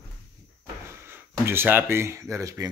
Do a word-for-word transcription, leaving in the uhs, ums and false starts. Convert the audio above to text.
I'm just happy that it's being